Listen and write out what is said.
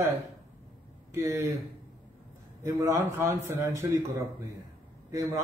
है कि Imran Khan financially corrupt नहीं है, कि इमरान।